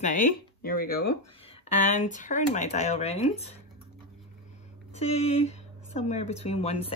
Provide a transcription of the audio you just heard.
Now, here we go, and turn my dial round to somewhere between 1